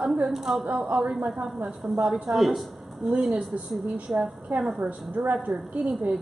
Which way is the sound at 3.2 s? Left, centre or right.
Right.